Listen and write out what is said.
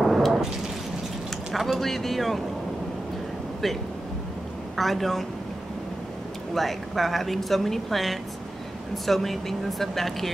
Probably the only thing I don't like about having so many plants and so many things and stuff back here.